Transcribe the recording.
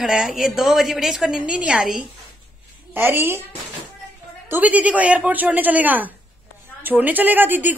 खड़ा है, ये 2 बजे बड़े, इसको नींद नहीं आ रही। हैरी तू भी दीदी को एयरपोर्ट छोड़ने चलेगा? छोड़ने चलेगा दीदी।